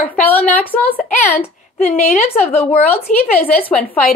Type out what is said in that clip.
Fellow Maximals and the natives of the worlds he visits when fighting.